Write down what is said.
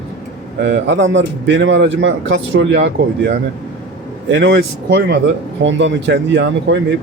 Adamlar benim aracıma Castrol yağı koydu yani. NOS koymadı. Honda'nın kendi yağını koymayıp.